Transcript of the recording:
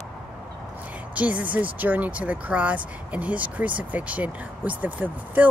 Jesus' journey to the cross and his crucifixion was the fulfillment.